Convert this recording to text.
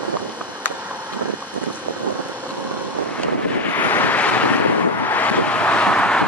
(no speech)